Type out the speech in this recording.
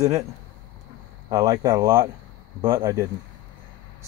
In it. I like that a lot, but I didn't.